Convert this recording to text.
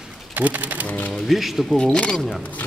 Вот вещь такого уровня.